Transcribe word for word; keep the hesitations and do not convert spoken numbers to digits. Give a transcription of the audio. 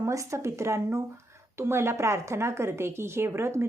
समस्त पितरांनो, तुम्हाला प्रार्थना करते की हे व्रत मी.